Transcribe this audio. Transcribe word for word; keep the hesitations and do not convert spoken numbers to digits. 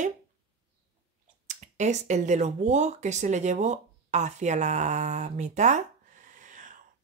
Es el de los búhos, que se le llevó hacia la mitad.